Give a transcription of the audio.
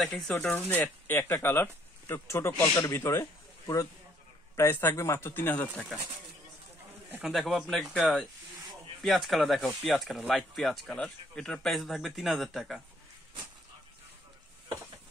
দেখাইছি ওটার মধ্যে একটা কালার, এটা ছোট কলকার ভিতরে, পুরো প্রাইস থাকবে মাত্র 3000 টাকা। এখন দেখাবো আপনার একটা পেঁয়াজ কালার, দেখাবো পেঁয়াজ কালার, লাইট পেঁয়াজ কালার, এটার প্রাইস থাকবে 3000 টাকা।